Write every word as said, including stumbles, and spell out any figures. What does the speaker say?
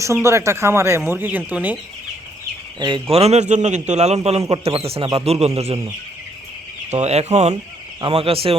সুন্দর একটা খামারে মুরগি কিন্তু উনি এই গরমের জন্য কিন্তু লালন পালন করতে পারতেছে না বা দুর্গন্ধের জন্য। তো এখন আমার কাছে।